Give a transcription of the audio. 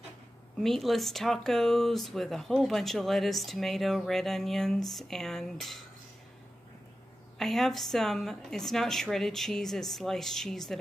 Meatless tacos with a whole bunch of lettuce, tomato, red onions, and I have some, it's not shredded cheese, it's sliced cheese that